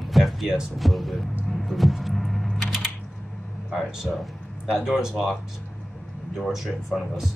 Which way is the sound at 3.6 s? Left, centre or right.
Centre.